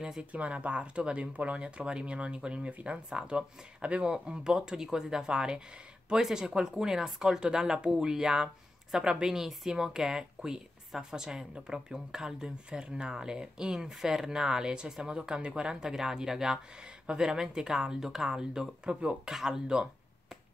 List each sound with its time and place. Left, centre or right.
0.2 s speech: right
19.2 s speech: centre